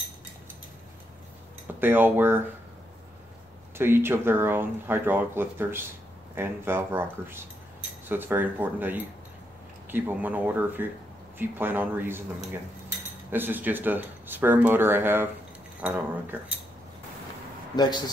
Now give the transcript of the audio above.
But they all wear to each of their own hydraulic lifters and valve rockers. So it's very important that you keep them in order if you plan on reusing them again. This is just a spare motor I have. I don't really care. Next is